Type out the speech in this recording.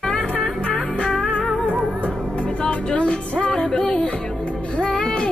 It's all just one building for you.